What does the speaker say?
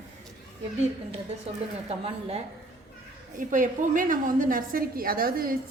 எப்படி இருக்குன்றதை சொல்லுங்கள் கமெண்டில். இப்போ எப்போவுமே நம்ம வந்து நர்சரிக்கு, அதாவது